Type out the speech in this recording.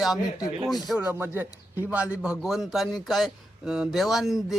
आम्ही टिकवून ठेवलं. म्हणजे ही माली भगवंतानी काय देवानी.